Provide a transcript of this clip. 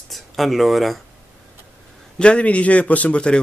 Allora, già mi dice che posso importare.